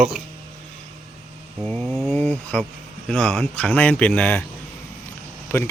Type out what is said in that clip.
โอ้ครับพี่น้องมันข้างในมันเป็นนะ เพิ่น